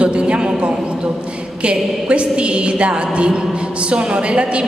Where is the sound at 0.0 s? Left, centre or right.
Right.